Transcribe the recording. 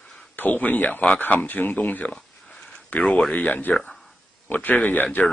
头昏眼花，看不清东西了。比如我这眼镜，我这个眼镜。